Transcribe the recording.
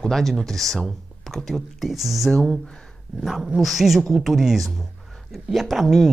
Faculdade de nutrição, porque eu tenho tesão no fisiculturismo. E é pra mim.